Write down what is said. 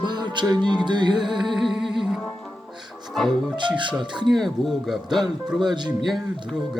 Zobaczę nigdy jej. Wkoło cisza tchnie błoga, w dal prowadzi mnie droga.